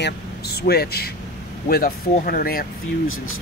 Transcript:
Amp switch with a 400 amp fuse installed.